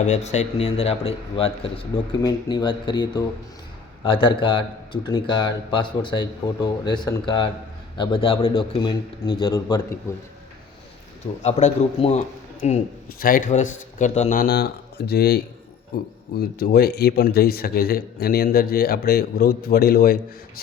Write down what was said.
વેબસાઇટની અંદર આપણે વાત કરીશું. ડોક્યુમેન્ટની વાત કરીએ તો આધાર કાર્ડ, ચૂંટણી card, passport size photo, ration card, આ બધા આપણે ડોક્યુમેન્ટની જરૂર પડતી હોય છે. તો આપણા ગ્રુપમાં 60 વર્ષ કરતાં નાના જે હોય એ પણ જઈ શકે છે. એની અંદર જે આપણે વૃદ્ધ વડીલ હોય.